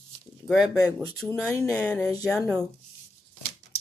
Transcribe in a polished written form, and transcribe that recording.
Grab bag was $2.99, as y'all know.